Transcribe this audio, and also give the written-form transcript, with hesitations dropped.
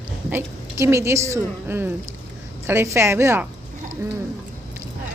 Give me this two. Hk'e le fehˍ ve a.